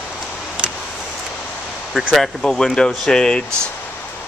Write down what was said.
Retractable window shades.